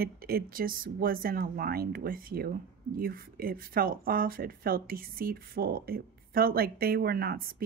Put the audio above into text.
It just wasn't aligned with you. It felt off, it felt deceitful, it felt like they were not speaking.